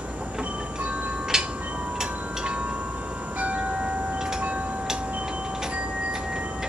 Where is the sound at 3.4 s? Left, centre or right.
Right.